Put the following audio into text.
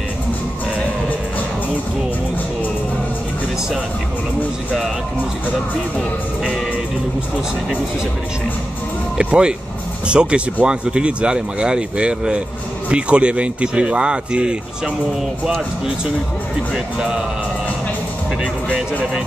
Molto molto interessanti con la musica, anche musica dal vivo e delle gustose apericene. E poi so che si può anche utilizzare magari per piccoli eventi privati. Certo, siamo qua a disposizione di tutti per organizzare eventi.